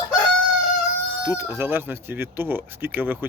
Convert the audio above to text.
Тут, в залежності від того, скільки ви